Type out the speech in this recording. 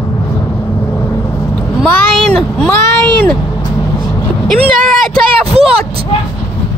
Mine, mine. Him deh right a yuh foot.